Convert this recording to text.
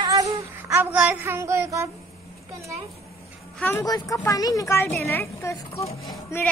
अब गाइस हमको एक और करना है, हमको इसका पानी निकाल देना है। तो इसको।